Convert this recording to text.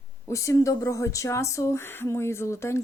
Усім доброго часу, мої золотенькі.